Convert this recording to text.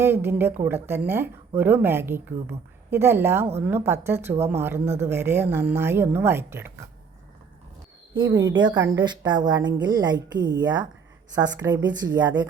ഇതിന്റെ കൂടെ തന്നെ ഒരു മാഗി ക്യൂബും. ഇതെല്ലാം ഒന്ന് പച്ച ചുവ മാറുന്നത് വരെ നന്നായി ഒന്ന് വഴറ്റിയെടുക്കാം. ഈ വീഡിയോ കണ്ട് ഇഷ്ടമാവുകയാണെങ്കിൽ ലൈക്ക് ചെയ്യുക, സബ്സ്ക്രൈബ് ചെയ്യാതെ.